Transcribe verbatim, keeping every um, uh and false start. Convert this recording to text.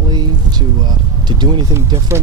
To, uh, to do anything different.